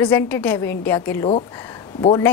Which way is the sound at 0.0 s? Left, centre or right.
Centre.